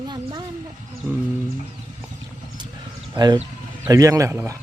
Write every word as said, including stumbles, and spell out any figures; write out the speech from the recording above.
งานบ้านแหละ อืม ไปไปเวียงแล้วล่ะวะ.